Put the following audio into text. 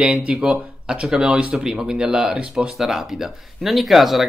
Identico a ciò che abbiamo visto prima, quindi alla risposta rapida. In ogni caso, ragazzi,